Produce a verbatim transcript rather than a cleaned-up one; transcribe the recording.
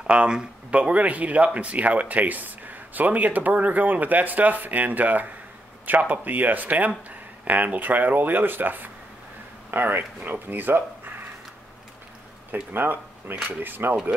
Um, but we're gonna heat it up and see how it tastes. So let me get the burner going with that stuff and uh, chop up the uh, Spam, and we'll try out all the other stuff. All right, I'm gonna open these up, take them out, make sure they smell good.